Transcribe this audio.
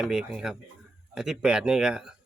มอีกนะครับไอ้ที่8นี่ก็